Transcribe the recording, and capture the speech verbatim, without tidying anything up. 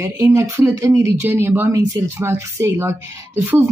En ek voel dit in hierdie journey en baie mense het dit vir my ook gesê, like, dit voel.